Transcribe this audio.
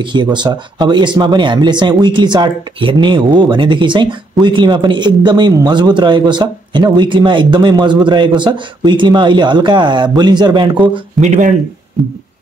देखिएको छ। अब यसमा पनि हामीले चाहिँ विकली चार्ट हेर्ने हो भनेदेखि चाहिँ विकलीमा पनि एकदमै मजबुत रहेको छ हैन। विकलीमा एकदमै मजबुत रहेको छ। विकलीमा अहिले हल्का बोलिन्जर ब्यान्डको मिड ब्यान्ड।